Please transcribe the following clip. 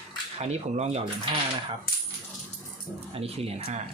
คราวนี้ผมลองหยอดเหรียญ5นะครับ อันนี้คือเหรียญ5